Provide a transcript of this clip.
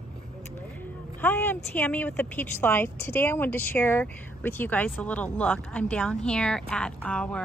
Hi, I'm Tammy with The Peach Life. Today I wanted to share with you guys a little look. I'm down here at our